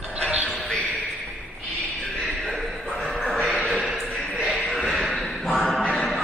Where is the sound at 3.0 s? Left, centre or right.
Centre.